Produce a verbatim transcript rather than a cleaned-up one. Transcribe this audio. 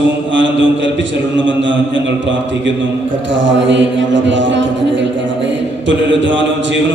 ആനന്ദവും കൽപ്പിച്ചരുളണമെന്ന് ഞങ്ങൾ പ്രാർത്ഥിക്കുന്നു. കർത്താവേ, ഞങ്ങളുടെ പ്രാർത്ഥന കേൾക്കണമേ. പുനരുത്ഥാനവും ജീവനും.